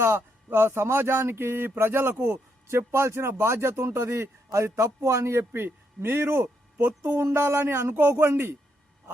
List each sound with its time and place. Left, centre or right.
0.0 s speech: right
5.5 s speech: right
6.8 s speech: right
7.3 s speech: right
8.0 s speech: right